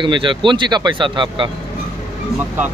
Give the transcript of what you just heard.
में कौन चीज का पैसा था आपका? मक्का।